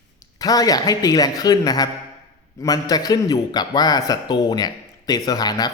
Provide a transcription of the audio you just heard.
ถ้าอยากให้ตีแรงขึ้นนะครับ มันจะขึ้นอยู่กับว่าศัตรูเนี่ยติดสถานะ